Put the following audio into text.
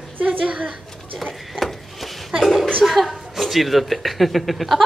じゃあじゃあほら、じゃあはい、違う。スチールだって。あ。